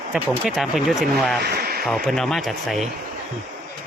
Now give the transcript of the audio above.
แต่ผมเคยถามเพิ่นอยู่ทีนึงว่าเขาเพิ่นเอามาจากไส